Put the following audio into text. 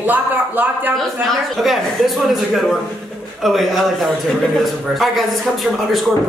Lockdown defender. Okay, this one is a good one. Oh wait, I like that one too. We're gonna do this one first. All right, guys, this comes from underscore.